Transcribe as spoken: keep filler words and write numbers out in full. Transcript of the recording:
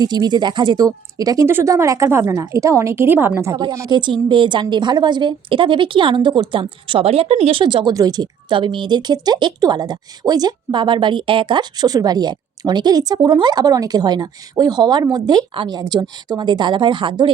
টিভিতে দেখা যেত। এটা কিন্তু শুধু আমার একার ভাবনা না, এটা অনেকেরই ভাবনা থাকে। সবাই আমাকে চিনবে, জানবে, ভালোবাসবে, এটা ভেবে কি আনন্দ করতাম। সবারই একটা নিজস্ব জগৎ রয়েছে, তবে মেয়েদের ক্ষেত্রে একটু আলাদা। ওই যে বাবার বাড়ি এক আর শ্বশুর বাড়ি এক। অনেকের ইচ্ছা পূরণ হয়, আবার অনেকের হয় না। ওই হওয়ার মধ্যেই আমি একজন। তোমাদের দাদাভাইয়ের হাত ধরে।